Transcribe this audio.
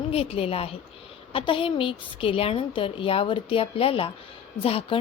घेतलेला आहे. आता हे मिक्स केल्यानंतर यावरती आपल्याला झाकण.